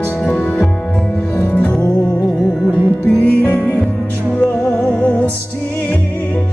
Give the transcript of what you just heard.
Hoping, trusting.